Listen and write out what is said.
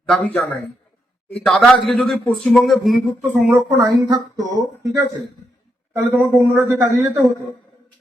দাবি জানাই। এই দাদা, আজকে যদি পশ্চিমবঙ্গে ভূমিপুত্র সংরক্ষণ আইন থাকতো, ঠিক আছে, তাহলে তোমাকে অন্য রাজ্যে কাজে যেতে হতো।